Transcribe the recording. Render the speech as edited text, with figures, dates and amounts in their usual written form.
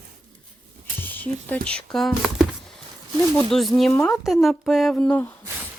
Щіточка. Не буду знімати, напевно.